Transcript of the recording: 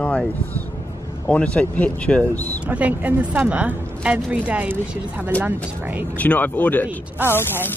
Nice. I want to take pictures. I think in the summer, every day we should just have a lunch break. Do you know what I've ordered? Beach. Oh, okay.